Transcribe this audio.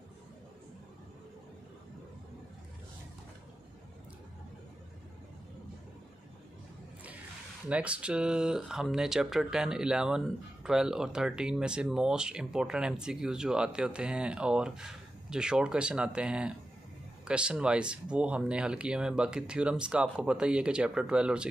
Next हमने chapter 10, 11, 12 और 13 में से most important MCQs जो आते होते हैं और जो शॉर्ट क्वेश्चन आते हैं क्वेश्चन वाइज वो हमने हल किए हुए हैं। बाकी थ्योरम्स का आपको पता ही है कि चैप्टर 12 और